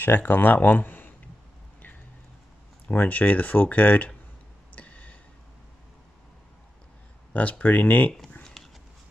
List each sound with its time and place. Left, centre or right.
0.0 s speech: left
2.9 s speech: left
4.7 s a sound: left
7.3 s speech: left
8.6 s dog: centre